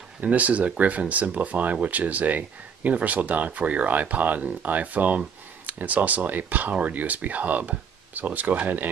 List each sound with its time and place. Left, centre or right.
0.2 s speech: right